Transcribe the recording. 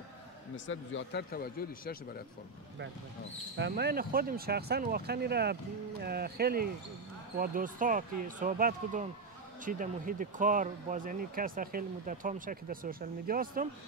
نسبت زیادتر توجه داشته باشه برای اطفال. بله. من خودم شخصا واقعا را خیلی با دوستا که صحبت کدم، چی در محیط کار، باز یعنی کس خیلی مدت ها میشه که در social media هستم.